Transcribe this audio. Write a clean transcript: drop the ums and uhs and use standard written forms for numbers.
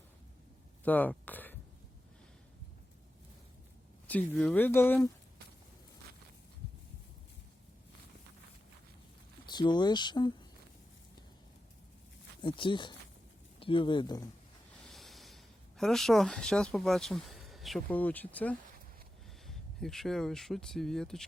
Так. Ці дві видалим. Цю лишим. А цих дві видалим. Хорошо, зараз побачимо, що вийде, якщо я лишу ці веточки.